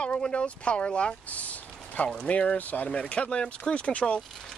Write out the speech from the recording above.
Power windows, power locks, power mirrors, automatic headlamps, cruise control,